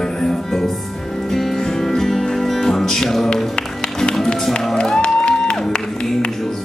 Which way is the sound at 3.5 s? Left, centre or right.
Centre.